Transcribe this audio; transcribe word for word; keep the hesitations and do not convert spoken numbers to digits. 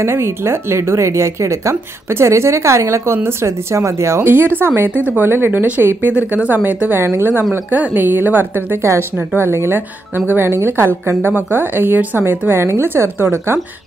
തന്നെ വീട്ടിൽ ലഡു റെഡിയാക്കി എടുക്കാം. അപ്പോൾ ചെറിയ ചെറിയ കാര്യങ്ങളൊക്കെ ഒന്ന് ശ്രദ്ധിച്ചാൽ മതിയാവും. ഈ ഒരു സമയത്ത് ഇതുപോലെ ലഡുവിനെ ഷേപ്പ് ചെയ്തെടുക്കുന്ന സമയത്ത് വേണമെങ്കിൽ നമ്മൾക്ക് നെയ്യിൽ വറുത്തെടുത്ത കാഷ്നട്ടോ അല്ലെങ്കിൽ നമുക്ക് വേണമെങ്കിൽ കൽക്കണ്ടമൊക്കെ ഈ ഒരു സമയത്ത് വേണമെങ്കിൽ ചേർത്ത് കൊടുക്കാം.